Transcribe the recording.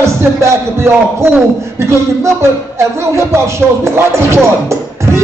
Sit back and be all cool, because remember, at real hip-hop shows, we like to party.